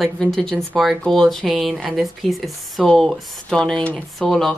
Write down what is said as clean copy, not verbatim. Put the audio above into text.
Like vintage inspired gold chain, and this piece is so stunning. It's so luxe.